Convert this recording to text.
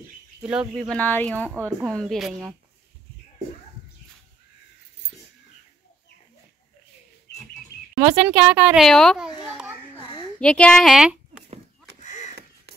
Vlog भी बना रही हूँ और घूम भी रही हूँ। मोहसिन क्या कर रहे हो? ये क्या है?